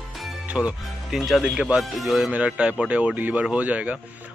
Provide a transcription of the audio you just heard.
छोड़ो, 3-4 दिन के बाद जो है मेरा ट्राइपॉड है वो डिलीवर हो जाएगा।